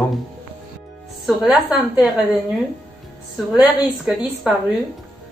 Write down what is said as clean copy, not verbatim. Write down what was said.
Sur la santé revenue, sur les risques disparus.